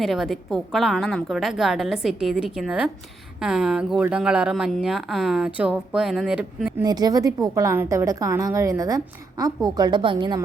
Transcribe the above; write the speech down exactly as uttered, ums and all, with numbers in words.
നിരവധി പൂക്കളാണ് നമുക്കിവിടെ ഗാർഡനിൽ സെറ്റ് ചെയ്തിരിക്കുന്നത്. ഗോൾഡൻ കളറ്, മഞ്ഞ, ചുവപ്പ് എന്ന നിര നിരവധി പൂക്കളാണ് കേട്ടോ ഇവിടെ കാണാൻ കഴിയുന്നത്. ആ പൂക്കളുടെ ഭംഗി നമ്മൾ.